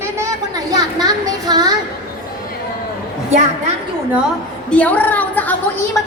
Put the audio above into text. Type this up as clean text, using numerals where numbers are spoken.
แม่ๆคนไหนอยากนั่งไหมคะ อยากนั่งอยู่เนอะเดี๋ยวเราจะเอาเก้าอี้มา